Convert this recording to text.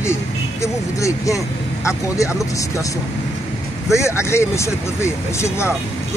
Que vous voudrez bien accorder à notre situation. Veuillez agréer, monsieur le préfet, recevoir.